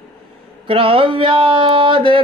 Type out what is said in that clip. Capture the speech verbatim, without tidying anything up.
क्रव्याद।